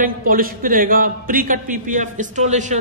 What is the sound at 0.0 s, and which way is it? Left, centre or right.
Speech, right.